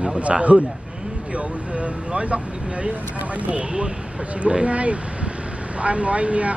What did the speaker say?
Còn xa hơn. Kiểu nói giọng thì ấy, anh bổ luôn, phải xin lỗi ngay. Em nói anh nghe.